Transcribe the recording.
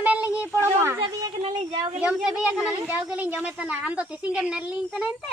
Mel ling poromoa. Jom sebiya kanaling, jao geling jom sebiya kanaling, jao geling jome tana. Am do tising gem nel ling tana ente.